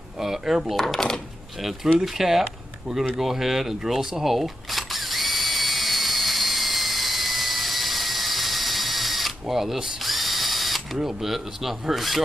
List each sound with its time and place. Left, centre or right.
0.2 s speech: centre
0.7 s speech: centre
2.0 s speech: centre
3.2 s camera: centre